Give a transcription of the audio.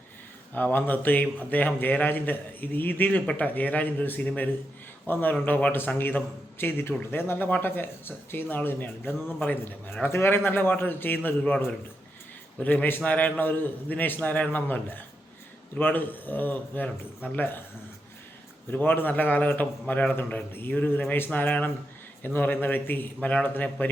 വന്നെത്തുകയും അദ്ദേഹം ജയരാജിന്റെ ഇതിൽപ്പെട്ട ജയരാജിന്റെ ഒരു സിനിമയിൽ ഒന്നോ രണ്ടോ പാട്ട് സംഗീതം ചെയ്തിട്ടുമുണ്ട്. അദ്ദേഹം നല്ല പാട്ടൊക്കെ ചെയ്യുന്ന ആൾ തന്നെയാണ്, ഇല്ലെന്നൊന്നും പറയുന്നില്ല. മലയാളത്തിൽ വേറെ നല്ല പാട്ട് ചെയ്യുന്നവർ ഒരുപാട് പേരുണ്ട്. ഒരു രമേശ് നാരായണനോ ഒരു ദിനേശ് നാരായണനൊന്നുമല്ല, ഒരുപാട് പേരുണ്ട്. ഒരുപാട് നല്ല കാലഘട്ടം മലയാളത്തിലുണ്ടായിട്ടുണ്ട്. ഈ ഒരു രമേശ് നാരായണൻ എന്ന് പറയുന്ന വ്യക്തി മലയാളത്തിനെ.